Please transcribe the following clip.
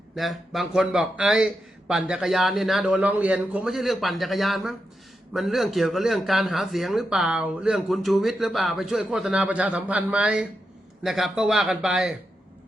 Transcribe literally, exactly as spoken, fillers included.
นะบางคนบอกไอ้ปั่นจักรยานเนี่ยนะโดนร้องเรียนคงไม่ใช่เรื่องปั่นจักรยานมั้ง มันเรื่องเกี่ยวกับเรื่องการหาเสียงหรือเปล่า เรื่องคุณชูวิทย์หรือเปล่าไปช่วยโฆษณาประชาสัมพันธ์ไหม นะครับ ก็ว่ากันไป